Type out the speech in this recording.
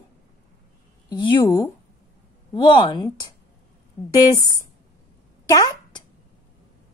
You want this cat?